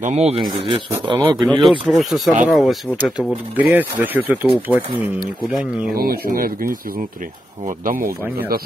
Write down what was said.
До молдинга здесь вот оно гниет. Но тут просто собралась вот эта вот грязь за счет этого уплотнения, никуда не оно начинает гнить изнутри. Вот, до молдинга.